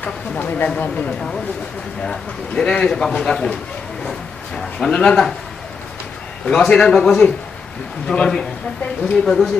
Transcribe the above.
May daghang. Ya. Dire sa pangpungkas mo. Ya. Mano na ta? Pagwasi dan pagwasi. Pagwasi, pagwasi.